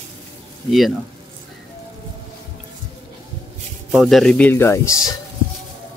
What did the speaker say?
Yan o. Powder reveal, guys.